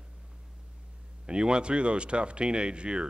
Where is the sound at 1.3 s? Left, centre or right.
Right.